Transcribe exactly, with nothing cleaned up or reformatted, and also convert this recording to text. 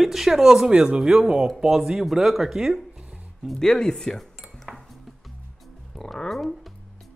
Muito cheiroso mesmo, viu? Ó, pozinho branco aqui. Delícia. Lá.